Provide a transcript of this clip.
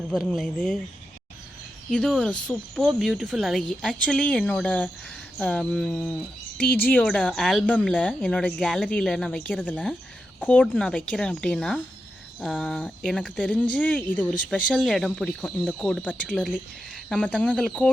பாருங்களேன், இது ஒரு சூப்பர் பியூட்டிஃபுல் அழகி. ஆக்சுவலி என்னோட டிஜியோட ஆல்பமில், என்னோடய கேலரியில் நான் வைக்கிறதுல கோட் நான் வைக்கிறேன் அப்படின்னா எனக்கு தெரிஞ்சு இது ஒரு ஸ்பெஷல் இடம் பிடிக்கும். இந்த கோடு பர்டிகுலர்லி நம்ம தங்கங்கள்.